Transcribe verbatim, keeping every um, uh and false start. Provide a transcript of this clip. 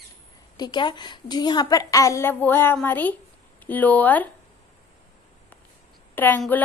ठीक है। जो यहाँ पर एल है वो है हमारी लोअर ट्रायंगुलर।